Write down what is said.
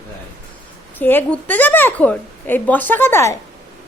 খেয়ে ঘুরতে যাবে এখন এই বর্ষা কাদায়?